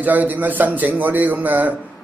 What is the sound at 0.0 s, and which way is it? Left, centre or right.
A man's voice, right.